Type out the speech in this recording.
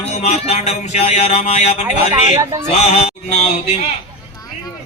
మార్తాండవంశాయ రామాయ పన్నివారిణి స్వాహ. పూర్ణాహుతిం.